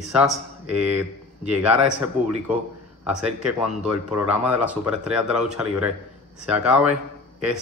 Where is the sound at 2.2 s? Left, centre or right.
Centre.